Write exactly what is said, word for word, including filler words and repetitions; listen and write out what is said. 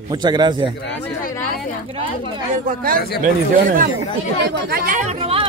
Muchas gracias. Muchas gracias. Gracias. Bendiciones.